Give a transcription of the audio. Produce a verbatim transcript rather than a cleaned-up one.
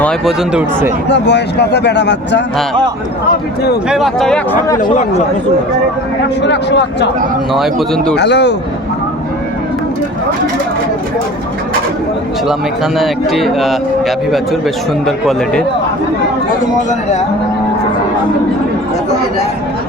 নয় পর্যন্ত উঠছে। না, বয়স কাঁচা বেড়া বাচ্চা। হ্যাঁ, নয় পর্যন্ত উঠছে। হ্যালো। ছিলাম এখানে একটি আহ, গাভী বাছুর, বেশ সুন্দর কোয়ালিটির। কত মজা এটা। এটা।